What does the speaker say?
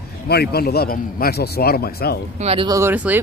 I'm already bundled up. I might as well swaddle myself. You might as well go to sleep.